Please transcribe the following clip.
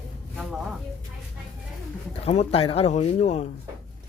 Rov qab muab tais rov qab rau hauv nyuaj nyuaj.